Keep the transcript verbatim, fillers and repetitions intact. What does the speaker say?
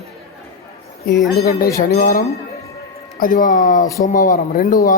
ఇది ఎందుకంటే శనివారం అది సోమవారం రెండు.